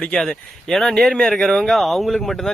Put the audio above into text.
பிடிக்காது. ஏன்னா நேர்மையா இருக்கிறவங்க அவங்களுக்கு மட்டும்தான்.